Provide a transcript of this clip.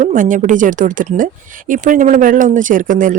മഞ്ഞൾപ്പൊടി ചേർത്ത് കൊടുത്തിട്ടുണ്ട്. ഇപ്പോൾ നമ്മൾ വെള്ളമൊന്നും ചേർക്കുന്നില്ല.